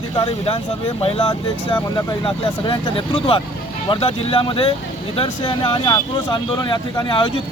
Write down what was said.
अधिकारी, विधानसभे महिला अध्यक्षा मंदाताई नाकल्या सगळ्यांच्या नेतृत्वात वर्धा जिल्ह्यामध्ये निदर्शन आणि आक्रोश आंदोलन या ठिकाणी आयोजित.